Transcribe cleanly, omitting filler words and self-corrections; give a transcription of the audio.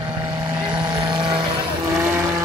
(no speech)